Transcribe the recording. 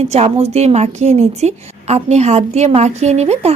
চামচ দিয়ে মাখিয়ে নিচ্ছি, আপনি হাত দিয়ে মাখিয়ে নেবেন।